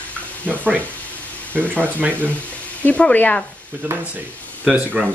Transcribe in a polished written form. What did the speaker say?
Nut free. We ever tried to make them? You probably have. With the linseed. 30 grams.